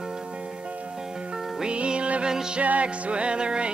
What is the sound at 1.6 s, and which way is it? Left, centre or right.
Music, right.